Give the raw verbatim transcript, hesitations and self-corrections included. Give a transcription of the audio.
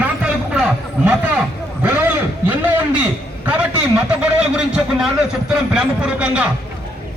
ప్రాంతాలకు కూడా మత గొడవలు ఎన్నో ఉంది. కాబట్టి మత గొడవల గురించి ఒక మాట చెప్తున్నాం ప్రేమపూర్వకంగా.